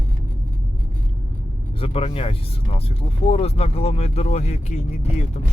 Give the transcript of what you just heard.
Забороняючий сигнал світлофору, знак головної дороги, який не діє, тому.